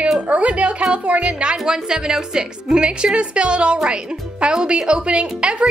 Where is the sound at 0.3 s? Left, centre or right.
Right.